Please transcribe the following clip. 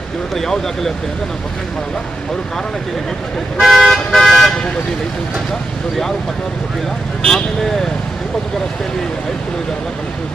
ಇವ್ರ ಹತ್ರ ಯಾವ ದಾಖಲೆ ಇರ್ತದೆ ಅಂತ ನಾನು ಕಂಪ್ಲೇಂಟ್ ಮಾಡಲ್ಲ. ಅವರು ಕಾರಣ ಕೇಳಿ ನೋಟಿಸ್ ಕಳಿಸಿದ್ರು, 16 ಪತ್ರ ತಗೊಂಡ್ಬನ್ನಿ ಲೈಸೆನ್ಸ್ ಅಂತ. ಇವರು ಯಾರು ಪತ್ರ ಕೊಟ್ಟಿಲ್ಲ. ಆಮೇಲೆ ತಿರುಪತಿ ರಸ್ತೆಯಲ್ಲಿ ಆಯುಕ್ತರು ಇದ್ದಾರಲ್ಲ, ಕಮಿಷನರ್.